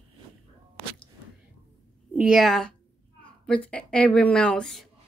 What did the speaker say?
Yeah, with every mouse.